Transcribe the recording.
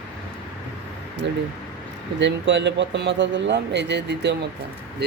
Ready. এই যে আমি কয়েলের প্রথম মাথা ধরলাম, এই যে দ্বিতীয় মাথা।